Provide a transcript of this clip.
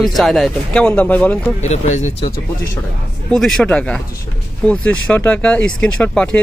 China item কেমন দাম ভাই বলেন তো? এটা প্রাইস নিচ্ছে হচ্ছে 2500 টাকা। 2500 টাকা। 2500 টাকা। স্ক্রিনশট পাঠিয়ে।